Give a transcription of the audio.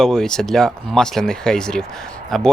Для масляних гейзерів або.